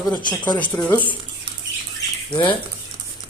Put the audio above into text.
Böyle karıştırıyoruz. Ve